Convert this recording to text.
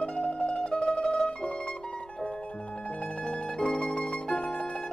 (no speech)